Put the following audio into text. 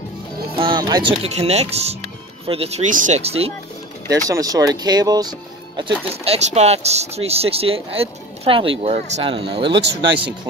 I took a Kanex for the 360. There's some assorted cables. I took this Xbox 360. It probably works. I don't know. It looks nice and clean.